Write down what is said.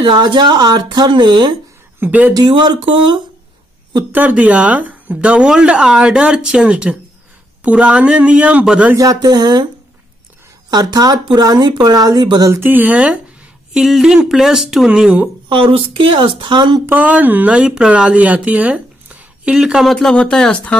राजा Arthur ने बेडिवर को उत्तर दिया, the old order changed, पुराने नियम बदल जाते हैं, अर्थात पुरानी प्रणाली बदलती है, yielding place to new, और उसके स्थान पर नई प्रणाली आती है। यील्ड का मतलब होता है स्थान।